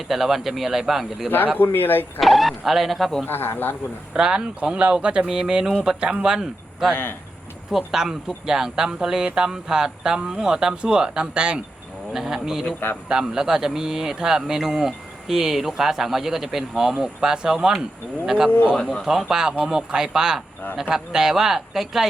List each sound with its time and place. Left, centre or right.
0.1 s speech: centre
1.5 s speech: left
2.2 s speech: centre
3.2 s speech: left
4.1 s speech: centre
5.2 s a man's voice: centre
6.9 s speech: left
7.7 s a man's voice: centre
19.0 s a man's voice: centre